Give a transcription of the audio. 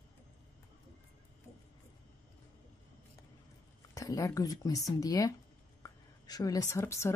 Teller gözükmesin diye şöyle sarıp sarıp.